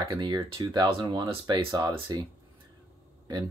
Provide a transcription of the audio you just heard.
Back in the year 2001, A Space Odyssey. In